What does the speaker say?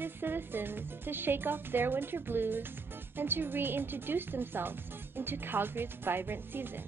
Citizens to shake off their winter blues and to reintroduce themselves into Calgary's vibrant season.